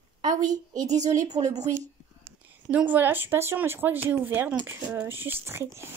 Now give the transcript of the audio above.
Ah oui, et désolé pour le bruit. Donc voilà, je suis pas sûre, mais je crois que j'ai ouvert. Donc je suis très.